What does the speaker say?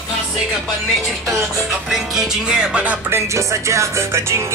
Phase ka ban ne chirta, hapdeng ki jingeh bad hapdeng jingsaja, ka jing.